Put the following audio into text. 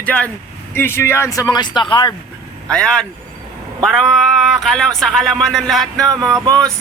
Dyan, issue yan sa mga stock carb. Ayan. Para sa kalaman ng lahat na mga boss.